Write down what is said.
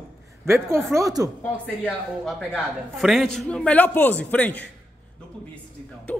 Vem pro confronto. Qual seria a pegada? Frente, melhor pose, frente. Duplo bíceps, então.